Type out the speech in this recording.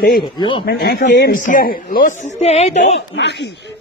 Ja, mein Geben Sie, lassen Sie die da. Ja, mach ich.